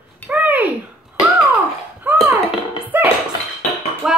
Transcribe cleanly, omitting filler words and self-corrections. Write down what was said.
3, 4, 5, 6. Well,